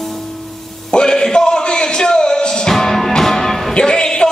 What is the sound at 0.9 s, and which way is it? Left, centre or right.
Music, left.